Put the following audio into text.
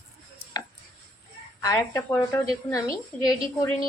আর একটা পরোটাও দেখুন আমি রেডি করে নিয়ে।